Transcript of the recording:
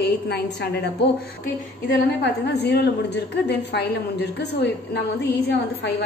8th 9th standard அப்போ. Okay, இது எல்லாமே பார்த்தீங்கன்னா 0ல முடிஞ்சிருக்கு, தென் 5ல முடிஞ்சிருக்கு. ஸோ நம்ம வந்து ஈஸியாக வந்து 5.